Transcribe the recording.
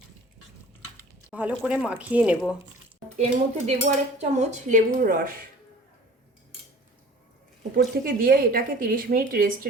ভালো করে মাখিয়ে নেব। এর মধ্যে দেবো আর এক চামচ লেবুর রস উপর থেকে দিয়ে এটাকে 30 মিনিট রেস্টে।